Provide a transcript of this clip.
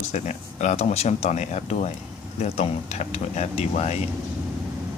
เสร็จเนี่ย เราต้องมาเชื่อมต่อในแอปด้วย เลือกตรง Tap to add device.